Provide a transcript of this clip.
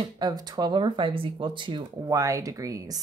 Of 12 over 5 is equal to y degrees.